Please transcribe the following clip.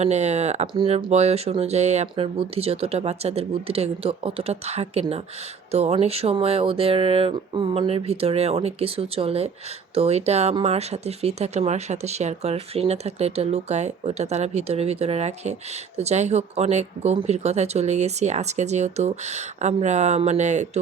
মানে আপনার বয়স অনুযায়ী আপনার বুদ্ধি যতটা, বাচ্চাদের বুদ্ধিটা কিন্তু অতটা থাকে না। তো অনেক সময় ওদের মনের ভিতরে অনেক কিছু চলে। তো এটা মার সাথে ফ্রি থাকলে মার সাথে শেয়ার করে, ফ্রি না থাকলে এটা লুকায়, ওটা তারা ভিতরে ভিতরে রাখে। তো যাই হোক, অনেক গম্ভীর কথায় চলে গেছি। আজকে যেহেতু আমরা মানে একটু।